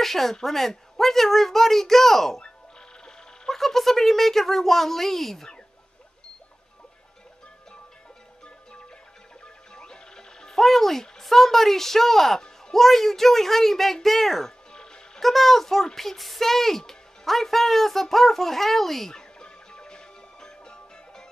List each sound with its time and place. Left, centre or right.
0.0 s speech: centre
3.4 s speech: centre
9.8 s music: centre
10.6 s speech: centre
19.1 s music: centre